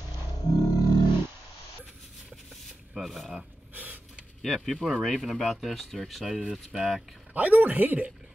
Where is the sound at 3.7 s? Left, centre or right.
Right.